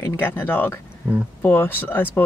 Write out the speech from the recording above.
In getting a dog. But I suppose.